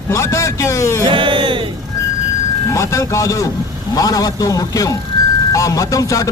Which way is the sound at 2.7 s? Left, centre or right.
Left.